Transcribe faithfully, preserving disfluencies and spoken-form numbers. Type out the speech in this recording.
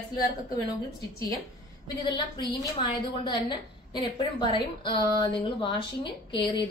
എക്സലുകാർക്കൊക്കെ വേണമെങ്കിലും സ്റ്റിച്ച് ചെയ്യാം. പിന്നെ ഇതെല്ലാം പ്രീമിയം ആയതുകൊണ്ട് തന്നെ ഞാൻ എപ്പോഴും പറയും, നിങ്ങൾ വാഷിങ് കെയർ ചെയ്ത്.